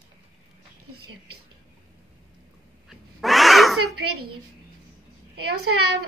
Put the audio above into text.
He's so pretty. He's so pretty. I also have